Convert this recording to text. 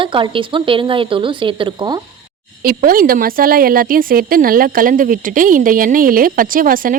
1/4 teaspoon பெருங்காயத்தூளும் சேர்த்துருக்கோம். இப்போது இந்த மசாலா எல்லாத்தையும் சேர்த்து நல்லா கலந்து விட்டுட்டு இந்த எண்ணெயிலே பச்சை வாசனை.